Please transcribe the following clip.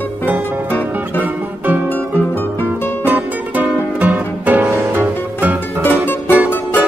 (no speech)